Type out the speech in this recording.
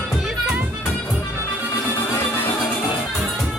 İyi sen?